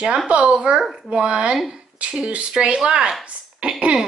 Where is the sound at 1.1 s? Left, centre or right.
Centre.